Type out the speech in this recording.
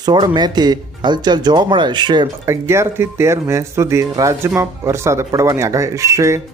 16 મેથી હલચલ જોવા મળે છે. 11થી 13 મે સુધી રાજ્યમાં વરસાદ પડવાની આગાહી છે.